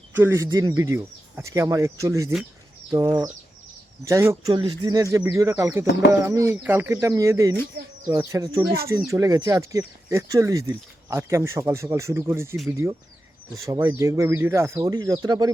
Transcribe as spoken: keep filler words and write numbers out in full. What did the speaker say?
চল্লিশ দিন ভিডিও, আজকে আমার একচল্লিশ দিন। তো যাই হোক, চল্লিশ দিনের যে ভিডিওটা কালকে তোমরা, আমি কালকেরটা নিয়ে দেইনি, তো সেটা চল্লিশ দিন চলে গেছে, আজকে একচল্লিশ দিন। আজকে আমি সকাল সকাল শুরু করেছি ভিডিও, তো সবাই দেখবে ভিডিওটা, আশা করি যতটা পারি।